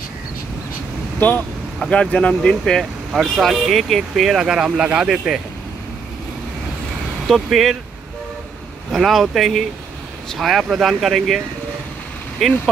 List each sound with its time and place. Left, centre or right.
1.2 s speech: left
1.9 s speech: left
2.8 s speech: centre
7.3 s speech: centre
8.9 s speech: centre